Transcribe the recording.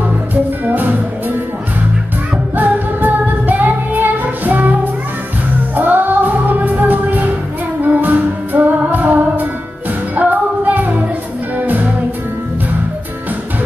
This old Benny and the Jets. Oh, but the weak and the wonderful. Oh, Venice is really.